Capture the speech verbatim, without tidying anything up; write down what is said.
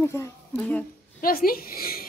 रोशनी।